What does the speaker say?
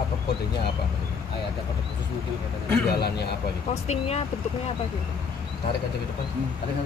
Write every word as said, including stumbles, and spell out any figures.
Atau kodenya apa? Ah, ya, ada kode khusus mungkin kaitannya. Jualannya apa gitu? Postingnya bentuknya apa gitu? Tarik aja ke depan. Hmm. Tarik.